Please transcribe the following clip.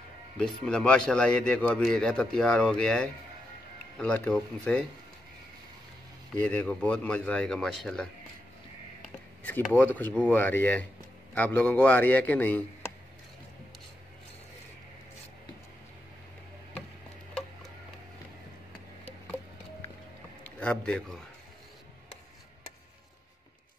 बिस्मिल्लाह माशाल्लाह। ये देखो अभी रायता तैयार हो गया है अल्लाह के हुक्म से। ये देखो बहुत मज़ा आएगा माशाल्लाह। इसकी बहुत खुशबू आ रही है, आप लोगों को आ रही है कि नहीं? अब देखो।